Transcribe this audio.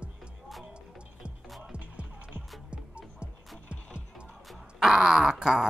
Ah, cara.